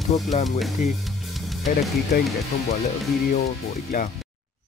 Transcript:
Thuốc Lam Nguyễn Thi. Hãy đăng ký kênh để không bỏ lỡ video bổ ích nào.